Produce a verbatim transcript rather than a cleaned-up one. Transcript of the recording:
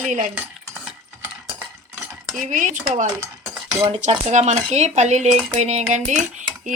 పల్లీలండి, ఇవి ఉంచుకోవాలి. ఇదిగోండి, చక్కగా మనకి పల్లీలు వేగిపోయినాయి కండి.